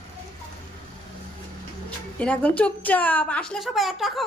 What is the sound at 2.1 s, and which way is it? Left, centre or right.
A woman's voice, centre.